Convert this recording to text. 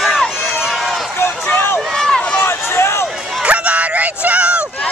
Let's go, Jill! Come on, Jill! Come on, Rachel!